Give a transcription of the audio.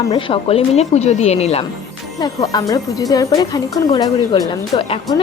আমরা সকলে মিলে পুজো দিয়ে নিলাম। দেখো, আমরা পুজো দেওয়ার পরে খানিকক্ষণ ঘোরাঘুরি করলাম। তো এখন।